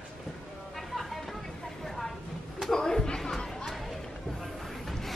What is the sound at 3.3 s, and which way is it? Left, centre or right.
Chatter, centre.